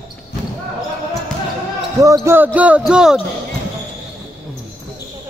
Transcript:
Good, good, good, good.